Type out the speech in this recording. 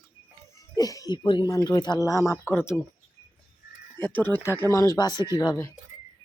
কি পরিমাণ রোদ, আল্লাহ মাফ করো তুমি। এত রোদ থাকলে মানুষ বাঁচে কিভাবে?